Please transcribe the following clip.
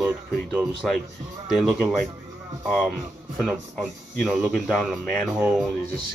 Looks pretty dope. It's like they're looking like from the you know, looking down the manhole, and you just